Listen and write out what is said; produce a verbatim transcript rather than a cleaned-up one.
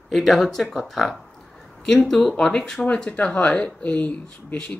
এটা হচ্ছে কথা। কিন্তু অনেক সময় যেটা হয়, এই বেশি।